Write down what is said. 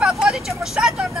Podićemo šator.